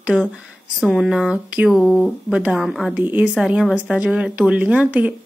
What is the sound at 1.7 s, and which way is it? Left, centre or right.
Speech, centre.